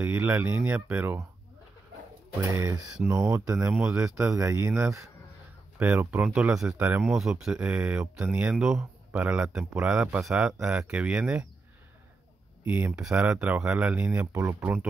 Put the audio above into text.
Seguir la línea, pero pues no tenemos de estas gallinas, pero pronto las estaremos obteniendo para la temporada pasada que viene y empezar a trabajar la línea. Por lo pronto.